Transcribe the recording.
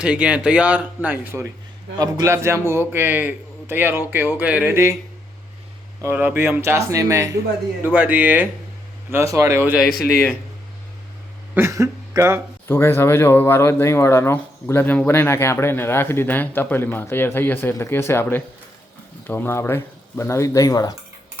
થઈ ગયા हैं तैयार, नहीं सॉरी, अब गुलाब जामुन होके तैयार होके हो गए रेडी और अभी हम चाशनी में डुबा दिए। डुबा दिए, रस वाले हो जाए इसलिए। કા તો કઈ હવે જો હવે વારો દહીંવાળાનો. ગુલાબજાંબુ બનાવી નાખે આપણે ને રાખી દીધા હે તપેલીમાં, તૈયાર થઈ જશે એટલે કહેશે આપણે. તો હમણાં આપણે બનાવી દહીંવાળા.